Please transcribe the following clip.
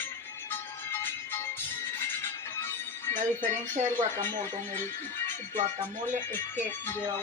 La diferencia del guacamole con el guacamole es que lleva